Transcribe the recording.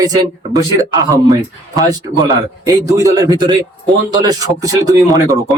রয়েছেন Bashir Ahmed, fast bowler. এই দুই দলের ভিতরে কোন দলের শক্তিশালী তুমি মনে করো?